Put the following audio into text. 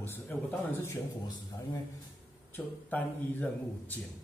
食，我当然是选伙食啊，因为就单一任务简。